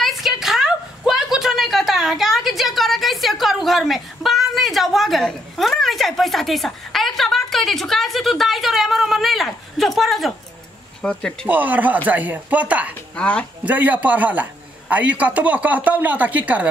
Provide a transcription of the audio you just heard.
बैस के खाओ, कोई कुछ नहीं कहता अहाँके। अहाँके जे करे के से करू, घर में बाहर नहीं जाओ, भऽ गेलै। हमरा नहीं चाही पैसा तैसा। आ एकटा बात कहि दै छु, काल्हि से तू दाइ जरो एमहर ओमहर नहीं लाग, जो पढ़ जो। होते ठीक। पढ़ जाइए पता। जइया पढ़ला आ ई कतबो कहतौ ना त की करबे।